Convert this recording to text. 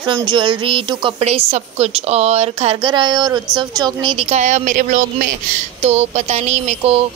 From jewellery to कपड़े सब कुछ। और खारघर आए और उत्सव चौक नहीं दिखाया मेरे व्लॉग में, तो पता नहीं मेरे को।